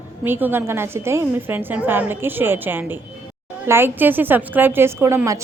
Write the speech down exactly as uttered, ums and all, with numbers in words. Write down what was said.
మీకు కనుక నచ్చితే మీ ఫ్రెండ్స్ అండ్ ఫ్యామిలీకి షేర్ చేయండి. లైక్ చేసి సబ్స్క్రైబ్ చేసుకోవడం మర్చి.